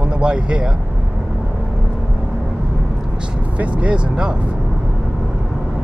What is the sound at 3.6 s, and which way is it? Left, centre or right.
Speech, centre.